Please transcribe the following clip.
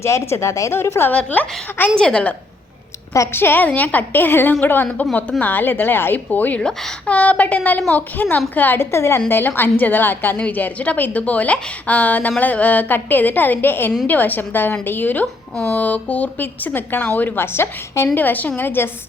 വിചാരിച്ചത്. അതായത് ഒരു ഫ്ലവറിൽ 5 ഇതൾ. പക്ഷേ അത് ഞാൻ കട്ട് ചെയ്തെല്ലാം കൂടെ വന്നപ്പോൾ മൊത്തം 4 ഇതളേ ആയി പോയുള്ളൂ. ബട്ട് എന്നാലും ഓക്കെ, നമുക്ക് അടുത്തതിൽ എന്തായാലും 5 ഇതളാക്കാമെന്ന് വിചാരിച്ചിട്ട്. അപ്പോൾ ഇതുപോലെ നമ്മൾ കട്ട് ചെയ്തിട്ട് അതിന്റെ എൻഡ് വശം ഇതാ കണ്ട് ഈ ഒരു കൂർപ്പിച്ച് നിൽക്കണ ആ ഒരു വശം, എൻഡ് വശം ഇങ്ങനെ ജസ്റ്റ്